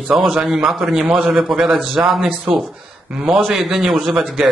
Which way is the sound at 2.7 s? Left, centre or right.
Centre.